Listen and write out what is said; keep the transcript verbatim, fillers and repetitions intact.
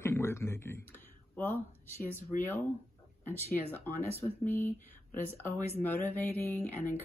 With Nikki? Well, she is real and she is honest with me, but is always motivating and encouraging.